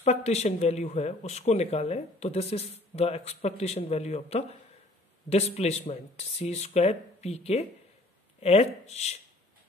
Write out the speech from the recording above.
Expectation value है उसको निकालें तो this is the expectation value of the displacement C square P K H।